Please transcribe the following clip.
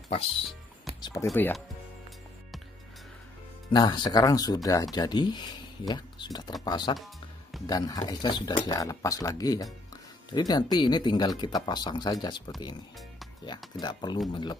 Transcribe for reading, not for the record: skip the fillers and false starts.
Pas seperti itu ya. Nah, sekarang sudah jadi ya, sudah terpasang dan HS-nya sudah saya lepas lagi ya. Jadi nanti ini tinggal kita pasang saja seperti ini ya, tidak perlu melepas.